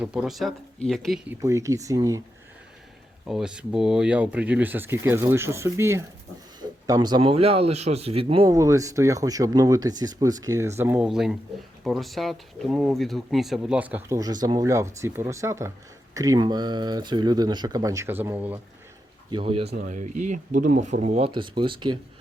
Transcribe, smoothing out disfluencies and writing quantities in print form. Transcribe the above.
Поросят, і яких, і по якій ціні. Ось, бо я оприділюся, скільки я залишу собі. Там замовляли щось, відмовились, то я хочу обновити ці списки замовлень поросят. Тому відгукніться, будь ласка, хто вже замовляв ці поросята, крім цієї людини, що кабанчика замовила. Його я знаю. І будемо формувати списки.